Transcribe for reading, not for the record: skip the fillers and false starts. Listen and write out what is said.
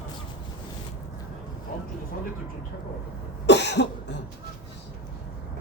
다음 주도 상대팀 좀 찰 것 같아.